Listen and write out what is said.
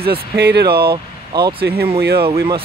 Jesus paid it all, all to him we owe. We must